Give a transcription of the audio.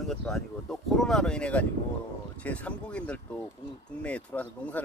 것도 아니고 또 코로나로 인해 가지고 제3국인들도 국내에 들어와서 농사를.